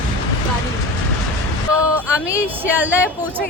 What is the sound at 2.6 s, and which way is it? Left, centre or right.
Speech, centre.